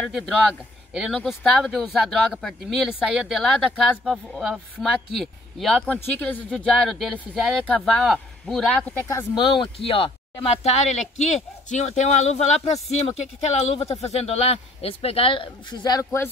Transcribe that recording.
De droga. Ele não gostava de usar droga perto de mim, ele saía de lá da casa para fumar aqui. E ó, a quantia que eles judiaram dele, fizeram ele cavar, ó, buraco até com as mãos aqui, ó. Mataram ele aqui, tem uma luva lá pra cima. O que que aquela luva tá fazendo lá? Eles pegaram, fizeram coisa.